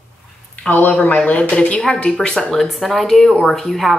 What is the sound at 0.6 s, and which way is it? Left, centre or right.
Speech, left.